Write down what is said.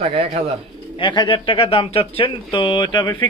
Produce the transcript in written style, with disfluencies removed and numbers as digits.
টাকা, 1000। 1000 টাকা দাম চাচ্ছেন। তো এটা আমি ফিক্স।